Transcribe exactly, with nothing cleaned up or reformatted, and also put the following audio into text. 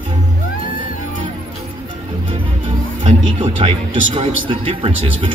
An ecotype describes the differences between